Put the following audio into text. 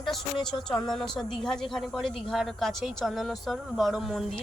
এটা শুনেছো চন্দনেশ্বর, দীঘা যেখানে পড়ে দীঘার কাছেই চন্দনেশ্বর বড় মন্দির।